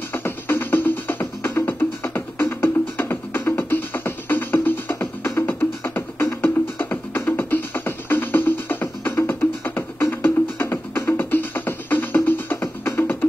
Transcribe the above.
(no speech)